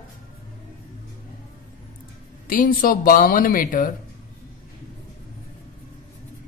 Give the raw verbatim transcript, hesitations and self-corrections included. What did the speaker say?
तीन सौ बावन मीटर।